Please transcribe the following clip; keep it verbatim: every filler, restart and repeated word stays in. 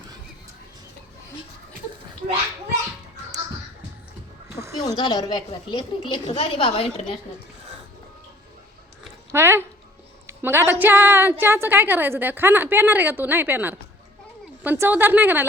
पिऊन झाल्यावर वॅक वॅक लेकर लेकर झाली बाबा इंटरनॅशनल. होय, मग आता चहा चहाचं काय करायचं? त्या खाना पेणार आहे का तू? नाही पेणार, पण चवदार नाही का?